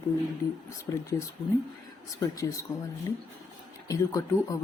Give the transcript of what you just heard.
Spread చేసుకొని spread చేసుకోవాలండి. ఇది ఒక 2 అవర్స్.